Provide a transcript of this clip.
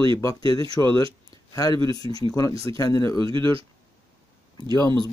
Bakteride çoğalır. Her virüsün çünkü konakçısı kendine özgüdür. Cevabımız